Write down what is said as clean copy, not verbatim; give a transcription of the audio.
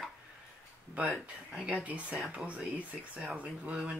But I got these samples of E6000 glue and